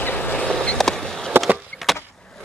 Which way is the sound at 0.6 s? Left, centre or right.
Centre.